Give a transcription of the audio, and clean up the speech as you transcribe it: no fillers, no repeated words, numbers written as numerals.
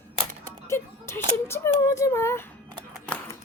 다시는 집에 오지 마.